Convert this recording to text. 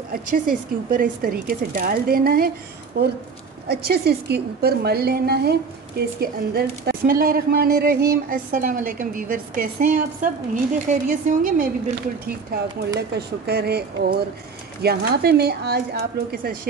अच्छे से इसके ऊपर इस तरीके से डाल देना है और अच्छे से इसके ऊपर मल लेना है कि इसके अंदर। बिस्मिल्लाहिर्रहमानिर्रहीम। अस्सलाम वालेकुम व्यूअर्स, कैसे हैं आप सब? उम्मीद है खैरियत से होंगे। मैं भी बिल्कुल ठीक ठाक हूँ, अल्लाह का शुक्र है। और यहाँ पे मैं आज आप लोगों के साथ।